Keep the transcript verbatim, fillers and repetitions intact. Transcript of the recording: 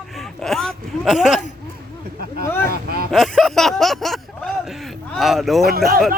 อ้าวโดนโดน